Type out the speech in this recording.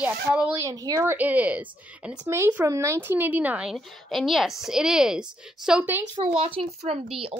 Yeah, probably, and here it is. And it's made from 1989, and yes, it is. So thanks for watching from the